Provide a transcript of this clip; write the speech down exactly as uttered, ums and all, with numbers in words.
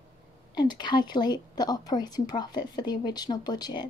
and calculate the operating profit for the original budget.